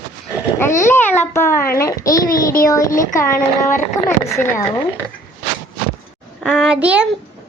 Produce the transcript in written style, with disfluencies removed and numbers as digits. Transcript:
നല്ല എളുപ്പമാണ്. ഈ വീഡിയോയിൽ കാണുന്നവർക്ക് മനസ്സിലാവും. ആദ്യം